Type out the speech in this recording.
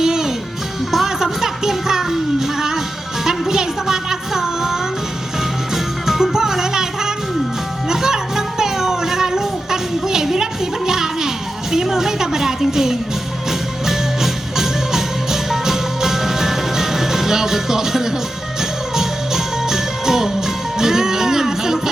พ่อสมศักดิ์เทียมคำนะคะท่านผู้ใหญ่สวัสดิ์อักษร คุณพ่อหลาย ๆ ท่าน แล้วก็น้องเบลนะคะ ลูกท่านผู้ใหญ่วิรัตศรีปัญญาเนี่ยฝีมือไม่ธรรมดาจริง ๆ ยาวกันต่อนะครับ โอ้มีถึงหาเงินหา สนุก